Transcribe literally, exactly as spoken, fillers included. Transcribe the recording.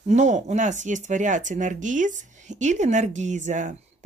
Но у нас есть вариации Наргиз или Наргиза.